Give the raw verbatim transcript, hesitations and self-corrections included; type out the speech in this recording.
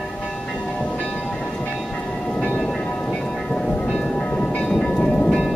(no speech)